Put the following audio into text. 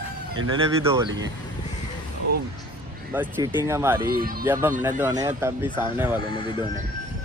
इन्होंने भी धो लिए। बस चीटिंग हमारी, जब हमने धोने हैं तब भी सामने वालों ने भी धोने।